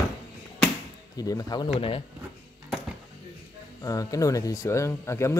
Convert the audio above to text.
Thì để mà tháo cái nồi này, cái nồi này thì sửa cái ấm.